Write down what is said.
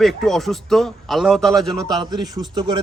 একটু অসুস্থ, আল্লাহ তাআলা যেন তাড়াতাড়ি সুস্থ করে।